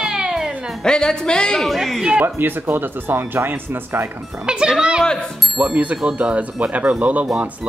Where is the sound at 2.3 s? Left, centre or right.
Right.